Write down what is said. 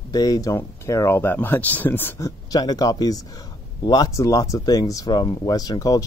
They don't care all that much since China copies lots and lots of things from Western culture.